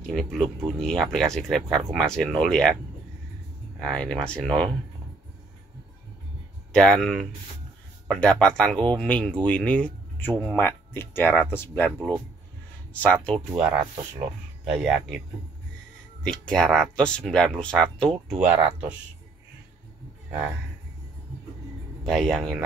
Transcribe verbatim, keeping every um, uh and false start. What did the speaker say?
Ini belum bunyi, aplikasi GrabCarku masih nol ya. Nah, ini masih nol. Dan pendapatanku minggu ini cuma tiga ratus sembilan puluh satu dua ratus lur. Bayangin, tiga ratus sembilan puluh satu dua ratus. Nah, bayangin.